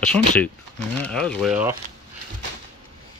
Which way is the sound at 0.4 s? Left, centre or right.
Centre.